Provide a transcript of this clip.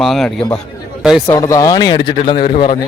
മാങ്ങ അടിക്കാം. ബാ ഗൈസ്, അവിടെ ആണി അടിച്ചിട്ടില്ലെന്ന് ഇവർ പറഞ്ഞ്.